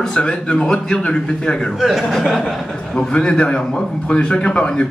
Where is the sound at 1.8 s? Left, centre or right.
Centre.